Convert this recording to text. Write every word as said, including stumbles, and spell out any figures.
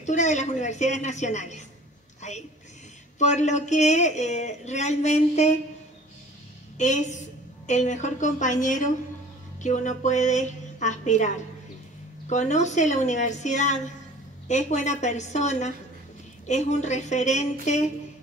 De las universidades nacionales. Ahí. Por lo que eh, realmente es el mejor compañero que uno puede aspirar. Conoce la universidad, es buena persona, es un referente.